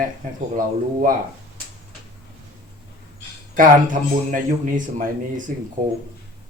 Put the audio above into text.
ให้พวกเรารู้ว่า การทำบุญในยุคนี้สมัยนี้ซึ่งโค